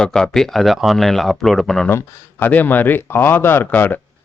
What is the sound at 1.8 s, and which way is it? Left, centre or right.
Speech, left.